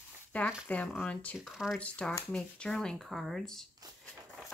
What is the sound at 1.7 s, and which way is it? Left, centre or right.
Speech, left.